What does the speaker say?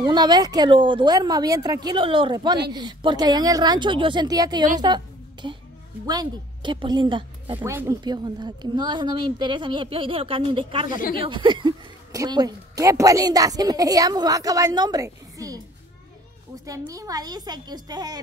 Una vez que lo duerma bien tranquilo, lo repone. Wendy. Porque allá en el rancho yo sentía que yo no estaba... ¿Qué? Wendy. ¿Qué pues, linda? Wendy. Un piojo anda aquí. No, eso no me interesa a mí ese piojo y déjelo que anden descarga de piojo. ¿Qué pues? ¿Qué pues, linda? Así me llamo, va a acabar el nombre. Sí. Usted misma dice que usted se